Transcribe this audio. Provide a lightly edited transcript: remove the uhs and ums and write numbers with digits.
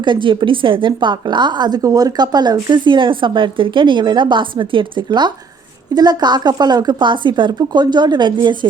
கஞ்சி எப்படி செய்யுதுன்னு பார்க்கலாம். அதுக்கு ஒரு கப் அளவுக்கு சீரக சம்பா எடுத்திருக்கேன். நீங்கள் வேணால் பாஸ்மதி எடுத்துக்கலாம். இதில் 1/4 கப் அளவுக்கு பாசி பருப்பு, கொஞ்சோண்டு வெந்தயம்.